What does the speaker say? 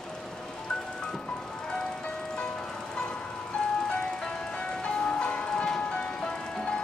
(no speech)